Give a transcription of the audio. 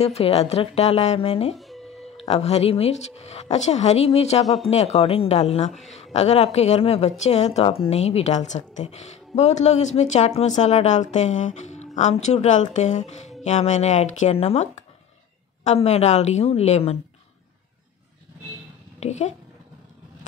फिर अदरक डाला है मैंने। अब हरी मिर्च, अच्छा हरी मिर्च आप अपने अकॉर्डिंग डालना, अगर आपके घर में बच्चे हैं तो आप नहीं भी डाल सकते। बहुत लोग इसमें चाट मसाला डालते हैं, आमचूर डालते हैं। यहाँ मैंने ऐड किया नमक। अब मैं डाल रही हूँ लेमन, ठीक है।